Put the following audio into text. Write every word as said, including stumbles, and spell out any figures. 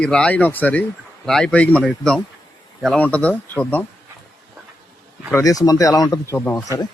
ఈ రాయిని ఒకసారి రాయి పైకి మనం ఎక్కుదాం, ఎలా ఉంటుందో చూద్దాం. ప్రదేశం అంతా ఎలా ఉంటుందో చూద్దాం ఒకసారి.